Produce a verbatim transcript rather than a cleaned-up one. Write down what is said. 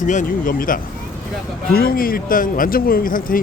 중요한 이유는 이겁니다. 고용이 일단 완전 고용의 상태인.